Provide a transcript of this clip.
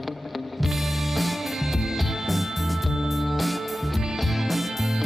(no speech)